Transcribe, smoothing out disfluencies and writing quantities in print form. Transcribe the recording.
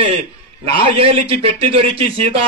నాగేలికి పెట్టి దొరికి సీతా.